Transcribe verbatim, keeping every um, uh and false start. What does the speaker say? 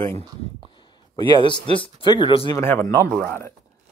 But yeah, this, this figure doesn't even have a number on it.